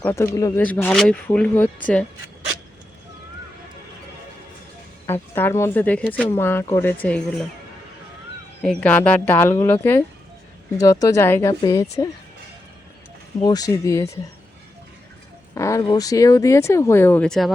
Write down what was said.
কতগুলো বেশ ভালোই ফুল হচ্ছে। আর তার মধ্যে দেখেছো মা করেছে এইগুলো, এই গাঁদার ডালগুলোকে যত জায়গা পেয়েছে বসিয়ে দিয়েছে, আর বসিয়েও দিয়েছে, হয়েও গেছে। আবার।